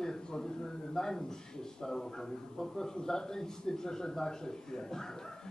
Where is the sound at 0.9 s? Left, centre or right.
Centre.